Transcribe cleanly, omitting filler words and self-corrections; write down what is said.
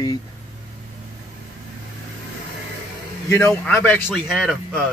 You know, I've actually had a